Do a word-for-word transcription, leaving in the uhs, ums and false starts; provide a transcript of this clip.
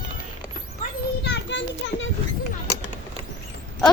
Hadi Hira kendi kendine dursun.